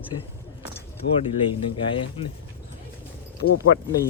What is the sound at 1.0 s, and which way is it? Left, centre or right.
Speech, left.